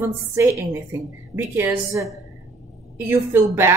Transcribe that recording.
say anything because you feel bad.